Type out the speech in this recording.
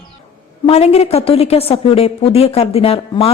മലങ്കര കത്തോലിക്ക സഭയുടെ പുതിയ കർദിനാൾ മാർ.